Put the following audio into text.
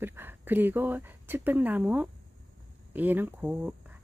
그리고 측백나무 얘는